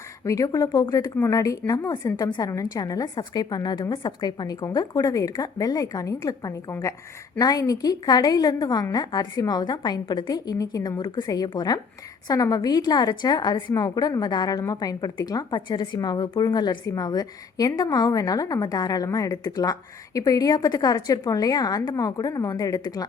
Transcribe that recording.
வீடியோக்குள்ளே போகிறதுக்கு முன்னாடி நம்ம வசந்தம் சரவணன் சேனலை சப்ஸ்கிரைப் பண்ணாதவங்க சப்ஸ்கிரைப் பண்ணிக்கோங்க. கூடவே இருக்க பெல் ஐக்கானையும் கிளிக் பண்ணிக்கோங்க. நான் இன்றைக்கி கடையிலேருந்து வாங்கின அரிசி மாவு தான் பயன்படுத்தி இன்றைக்கி இந்த முறுக்கு செய்ய போகிறேன். ஸோ நம்ம வீட்டில் அரைச்ச அரிசி மாவு கூட நம்ம தாராளமாக பயன்படுத்திக்கலாம். பச்சரிசி மாவு, புழுங்கல் அரிசி மாவு, எந்த மாவு வேணாலும் நம்ம தாராளமாக எடுத்துக்கலாம். இப்போ இடியாப்பத்துக்கு அரைச்சிருப்போம் இல்லையா, அந்த மாவு கூட நம்ம வந்து எடுத்துக்கலாம்.